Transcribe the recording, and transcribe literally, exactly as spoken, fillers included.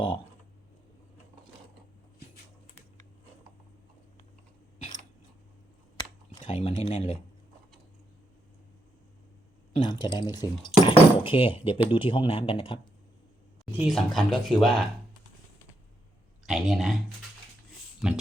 ไขมันให้แน่นเลย น้ำจะได้ไม่ซึม โอเค เดี๋ยวไปดูที่ห้องน้ำกันนะครับ ที่สำคัญก็คือว่า ไอเนี่ยนะ มัน